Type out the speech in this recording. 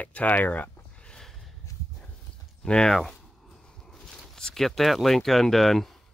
Tire up. Now, let's get that link undone.